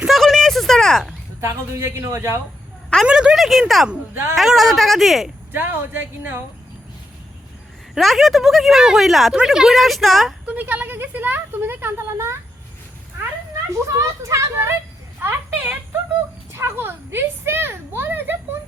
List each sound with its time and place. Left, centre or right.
0.1 s a sound: centre
1.4 s a man's voice: right
3.1 s speech: centre
4.1 s a man's voice: right
4.4 s speech: centre
5.5 s speech: right
7.9 s speech: centre
10.4 s speech: centre; by 12.4 s right
13.8 s a man's voice: right
15.2 s a sound: right
16.5 s speech: right